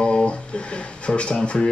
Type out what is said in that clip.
First time for you.